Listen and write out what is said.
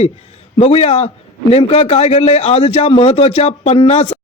बघूया नेमकं काय घडलंय आजच्या महत्त्वाच्या 50.